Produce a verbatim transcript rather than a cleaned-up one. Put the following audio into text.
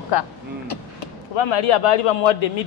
Kuba Maria baali bamuwadde.